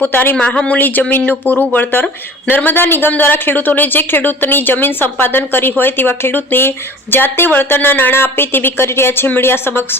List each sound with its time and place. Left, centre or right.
0.0 s speech: left
0.3 s speech: centre
0.8 s speech: left